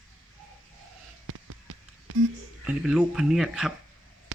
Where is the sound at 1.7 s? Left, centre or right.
Right.